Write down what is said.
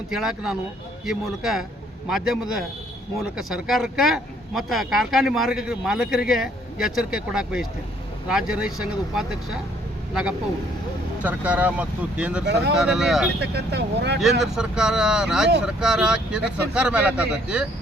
ಅಂತ ಹೇಳಕ್ಕೆ ನಾನು ಈ ಮೂಲಕ ಮಾಧ್ಯಮದ ಮೂಲಕ ಸರ್ಕಾರಕ್ಕೆ ಮತ್ತು ಕಾರ್ಖಾನೆ ಮಾಲೀಕರಿಗೆ ಎಚ್ಚರಿಕೆ ಕೊಡಕ್ಕೆ ಬಯಸ್ತೇನೆ. ರಾಜ್ಯ ರೈತ ಸಂಘದ ಉಪಾಧ್ಯಕ್ಷ ನಾಗಪ್ಪ ಉಂಡಿ. ಸರ್ಕಾರ ಮತ್ತು ಕೇಂದ್ರ ಸರ್ಕಾರದ ನಡೀತಕ್ಕಂಥ ಹೋರಾಟ ಕೇಂದ್ರ ಸರ್ಕಾರ, ರಾಜ್ಯ ಸರ್ಕಾರ ಕೇಂದ್ರ ಸರ್ಕಾರ ಮೇಲೆ ಹಾಕತೈತಿ.